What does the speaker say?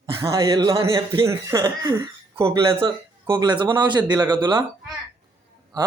हा येल्लो आणि पिंक. खोकल्याचं पण औषध दिलं का तुला? हा.